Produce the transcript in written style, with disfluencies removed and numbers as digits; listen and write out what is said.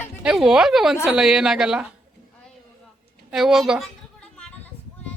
ಏ ಹೋಗ ಒಂದ್ಸಲ, ಏನಾಗಲ್ಲ. ಏ ಹೋಗೋ.